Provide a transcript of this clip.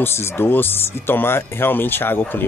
Doces e tomar realmente água com limão.